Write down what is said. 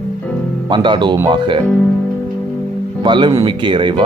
மன்றாடுவோமாக. வல்லமை மிக்க இறைவா,